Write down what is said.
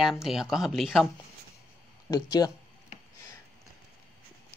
thì có hợp lý không? Được chưa?